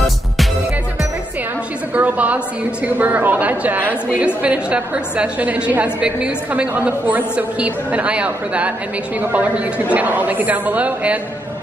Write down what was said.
You guys remember Sam? She's a girl boss, YouTuber, all that jazz. We just finished up her session and she has big news coming on the 4th, so keep an eye out for that and make sure you go follow her YouTube channel. I'll link it down below and